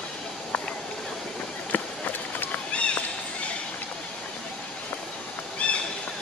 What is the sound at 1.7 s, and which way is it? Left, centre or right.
Run, left.